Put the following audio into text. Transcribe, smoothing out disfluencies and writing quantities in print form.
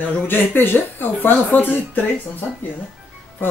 É um jogo de RPG, é o Final Fantasy 3, você não sabia, né? Final